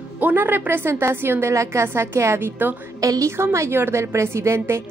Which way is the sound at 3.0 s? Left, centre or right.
Right.